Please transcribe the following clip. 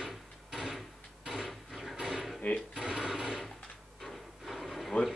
Et